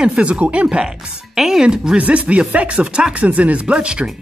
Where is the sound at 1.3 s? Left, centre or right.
Centre.